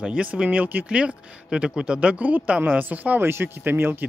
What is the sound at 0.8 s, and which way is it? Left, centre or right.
Speech, centre.